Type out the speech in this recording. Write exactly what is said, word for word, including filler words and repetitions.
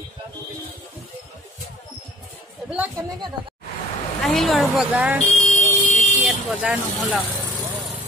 এইবিলাক কেনেকে দাদা? আহিলো আৰু বজাৰ, বেছি ইয়াত বজাৰ নহ'ল আৰু।